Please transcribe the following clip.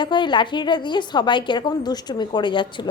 দেখো এই লাঠিটা দিয়ে সবাই কীরকম দুষ্টুমি করে যাচ্ছিলো।